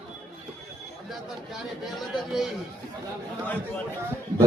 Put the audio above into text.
અમે તો ક્યારે બે અલગ જ રહી.